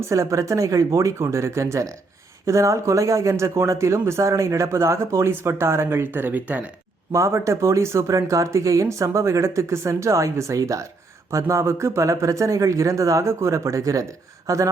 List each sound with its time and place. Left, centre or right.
0.1 s speech: right
7.1 s speech: right